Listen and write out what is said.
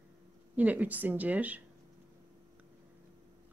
Yine 3 zincir.